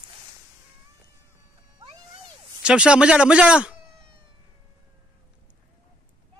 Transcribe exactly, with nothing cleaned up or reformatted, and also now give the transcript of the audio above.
شب شب مجاڑا مجاڑا۔